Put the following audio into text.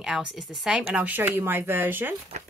Else is the same, and I'll show you my version.